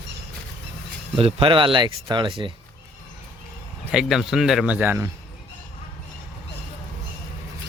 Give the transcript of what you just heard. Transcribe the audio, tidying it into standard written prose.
બધું ફરવા લાયક સ્થળ છે, એકદમ સુંદર મજાનું.